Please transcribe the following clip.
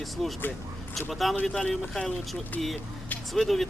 Служби Чоботану Віталію Михайловичу і Цвиду.